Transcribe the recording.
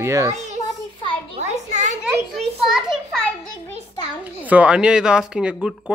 Yes. 45 degrees, 9 degrees, 45 degrees down here. So Anya is asking a good question.